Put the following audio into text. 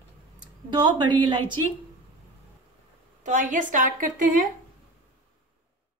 2 बड़ी इलायची। तो आइए स्टार्ट करते हैं।